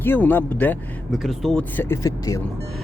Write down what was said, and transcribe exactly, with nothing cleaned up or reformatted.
Вона буде використовуватися ефективно.